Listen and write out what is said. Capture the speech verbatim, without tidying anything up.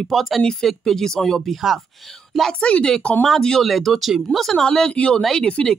Report any fake pages on your behalf. Like say you dey command Yul Edochie. No say na only Yul na you dey fit dey.